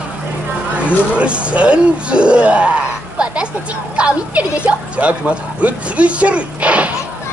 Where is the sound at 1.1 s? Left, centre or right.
Centre.